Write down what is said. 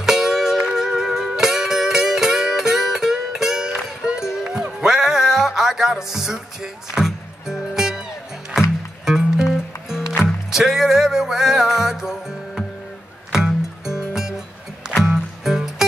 Well, I got a suitcase. Take it everywhere I go.